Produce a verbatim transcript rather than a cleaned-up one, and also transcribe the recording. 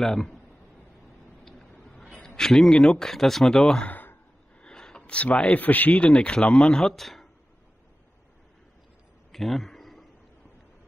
Glauben. Schlimm genug, dass man da zwei verschiedene Klammern hat. Okay.